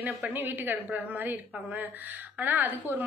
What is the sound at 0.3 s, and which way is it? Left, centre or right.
A woman's voice, right.